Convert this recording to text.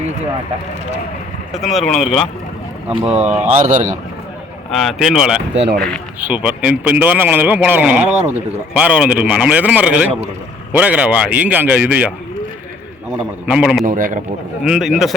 எத்தனை தான் கொண்டு வந்துருக்கிறோம்? நம்ம 6 தாருங்க. தேன் வாழை. தேன் வாழைங்க. சூப்பர். இப்போ இந்த வாரம் தான் கொண்டு வந்திருக்கோம், போன வாரம் கொண்டு வாரம் வாரம் வந்துட்டு இருக்கிறோம். வாரம் வாரம் வந்துருக்குமா? நம்ம எத்தனை மாதிரி இருக்குது? போட்டுருக்கோம். ஒரு ஏக்கராவா? எங்கே அங்கே இதுயா? நம்ம நம்ம 100 ஏக்கரா போட்டிருக்கோம். இந்த.